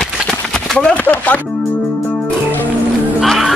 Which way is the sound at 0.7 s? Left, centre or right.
Centre.